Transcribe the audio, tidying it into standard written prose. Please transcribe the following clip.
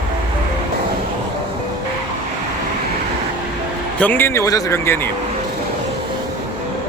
병계님 오셨어요, 병계님.